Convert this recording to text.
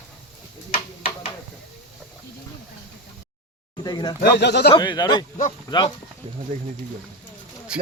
এই, যাও, যাও, যাও। এই, যাও রে, যাও।